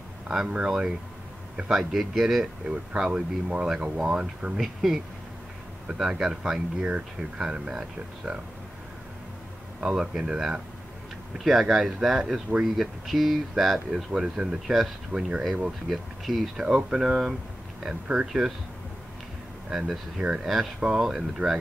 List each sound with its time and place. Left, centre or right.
0.3 s speech: centre
2.7 s speech: centre
4.6 s speech: centre
6.8 s speech: right
9.8 s speech: centre
15.9 s speech: centre
20.2 s speech: centre